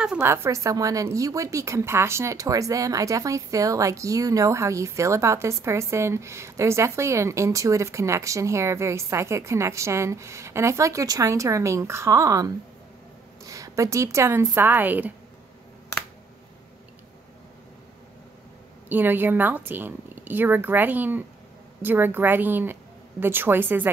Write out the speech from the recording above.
Have love for someone and you would be compassionate towards them. I definitely feel like you know how you feel about this person. There's definitely an intuitive connection here, a very psychic connection. And I feel like you're trying to remain calm, but deep down inside, you're melting. You're regretting the choices that